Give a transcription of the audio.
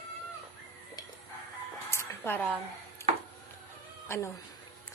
Para, ano,